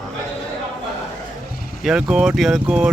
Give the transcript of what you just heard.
येळकोट येळकोट.